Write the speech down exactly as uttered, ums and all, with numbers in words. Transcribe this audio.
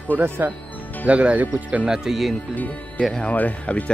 थोड़ा सा लग रहा है जो कुछ करना चाहिए इनके लिए। ये है हमारे अभी।